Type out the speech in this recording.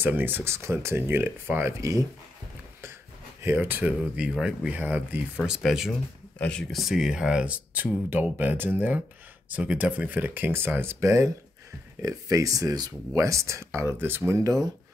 76 Clinton, Unit 5E. Here to the right, we have the first bedroom. As you can see, it has two double beds in there, so it could definitely fit a king size bed. It faces west out of this window.